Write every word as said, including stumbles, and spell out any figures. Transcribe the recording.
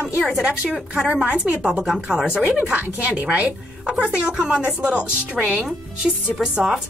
Ears. It actually kind of reminds me of bubblegum colors or even cotton candy, right? Of course, they all come on this little string. She's super soft.